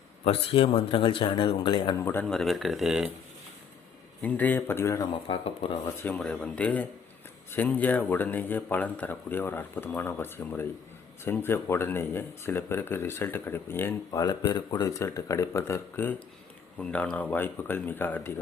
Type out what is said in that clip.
வசிய மந்திரங்கள் சேனல் உங்களை அன்புடன் வரவேற்கிறது. இன்றைய பதிவில் நம்ம பார்க்க போகிற வசிய முறை செஞ்ச உடனேயே பலன் தரக்கூடிய ஒரு அற்புதமான வசிய முறை. செஞ்ச உடனேயே சில பேருக்கு ரிசல்ட் கிடைக்கும், ஏன் பல பேருக்கு கூட ரிசல்ட் கிடைப்பதற்கு உண்டான வாய்ப்புகள் மிக அதிகம்.